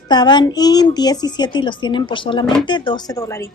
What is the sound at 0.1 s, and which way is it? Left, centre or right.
A woman's voice, centre.